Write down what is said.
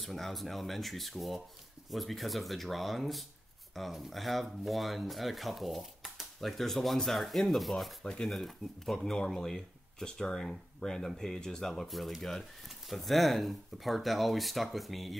When I was in elementary school was because of the drawings. I have one, I had a couple. Like there's the ones that are in the book, like in the book normally, just during random pages that look really good. But then the part that always stuck with me,